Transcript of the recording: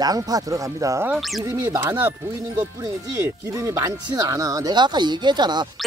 양파 들어갑니다. 기름이 많아 보이는 것 뿐이지 기름이 많지는 않아. 내가 아까 얘기했잖아.